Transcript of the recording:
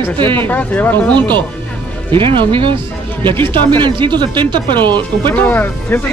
Este conjunto. Miren, amigos. Y aquí está, miren, 170, pero ¿con cuánto?